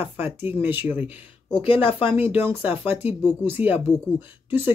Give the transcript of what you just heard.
Fatigue, mes chéris. Ok, la famille, donc ça fatigue beaucoup s'il y a beaucoup. Tout ce